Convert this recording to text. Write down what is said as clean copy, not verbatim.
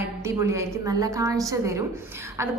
അടിപൊളിയായിരിക്കും, നല്ല കാഴ്ച തരും. അതുപോലെ.